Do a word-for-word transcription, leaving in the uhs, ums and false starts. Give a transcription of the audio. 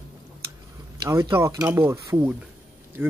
And we're talking about food.